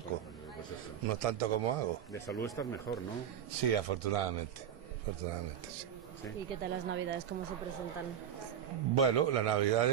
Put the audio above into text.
Pues eso. No es tanto como hago. De salud estás mejor, ¿no? Sí, afortunadamente. Afortunadamente, sí. ¿Y qué tal las Navidades? ¿Cómo se presentan? Bueno, la Navidad.